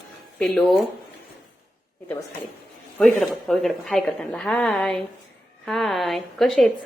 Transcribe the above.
Pillow, इथं बस खाली. हो इकडे बघ, हो इकडे बघ. हाय कर त्यांना. हाय हाय, कसे आहेत?